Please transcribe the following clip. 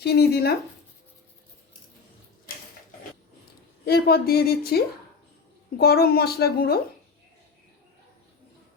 চিনি দিলাম। এরপর দিয়ে দিচ্ছি গরম মশলা গুঁড়ো।